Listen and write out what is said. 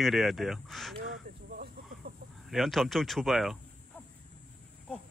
해야 돼요. 레오한테 엄청 좁아요.